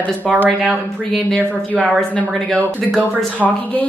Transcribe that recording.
At this bar right now and pregame there for a few hours, and then we're gonna go to the Gophers hockey game.